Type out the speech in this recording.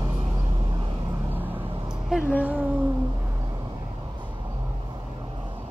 Hello.